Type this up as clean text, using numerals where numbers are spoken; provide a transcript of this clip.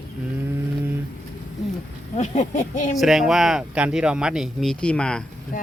อืม แสดงว่าการที่เรามัดนี่มีที่มา